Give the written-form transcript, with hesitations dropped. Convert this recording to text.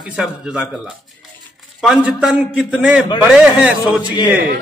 साहब जज़ाकल्लाह। पंजतन कितने बड़े हैं सोचिए।